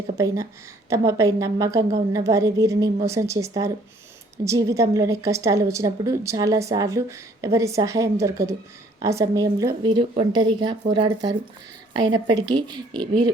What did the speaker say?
లేకపోయినా తమపై నమ్మకంగా ఉన్నవారే వీరిని మోసం చేస్తారు. జీవితంలోనే కష్టాలు వచ్చినప్పుడు చాలాసార్లు ఎవరి సహాయం దొరకదు. ఆ సమయంలో వీరు ఒంటరిగా పోరాడతారు. అయినప్పటికీ వీరు.